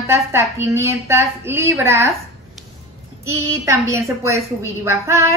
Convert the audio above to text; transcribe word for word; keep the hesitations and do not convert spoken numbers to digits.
Hasta quinientas libras y también se puede subir y bajar.